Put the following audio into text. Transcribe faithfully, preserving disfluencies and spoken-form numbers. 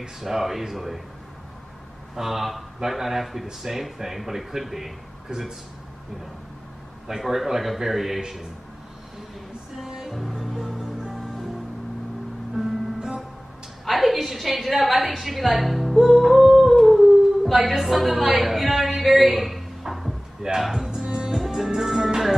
So easily. Uh, might not have to be the same thing, but it could be, cuz it's, you know, like or, or like a variation. I think you should change it up. I think you should be like, "Ooh," like just something like, Yeah. you know what I mean, very Yeah.